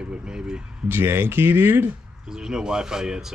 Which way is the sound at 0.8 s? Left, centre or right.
Right.